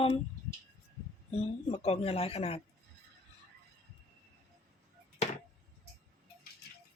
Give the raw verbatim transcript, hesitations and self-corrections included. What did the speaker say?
ม อืมมะกอกเนื้อหลายขนาด